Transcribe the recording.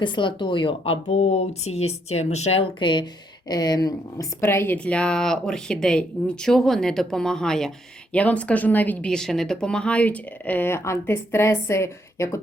Кислотою, або ці є мжелки, спреї для орхідей. Нічого не допомагає. Я вам скажу навіть більше, не допомагають антистреси, як